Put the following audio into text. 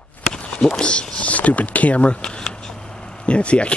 Whoops, stupid camera. Yeah, see, I can't.